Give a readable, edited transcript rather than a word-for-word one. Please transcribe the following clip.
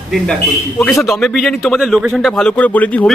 দেন back করছি। Okay sir, দমে বিরিয়ানি তোমাদের লোকেশনটা ভালো করে বলে দিই।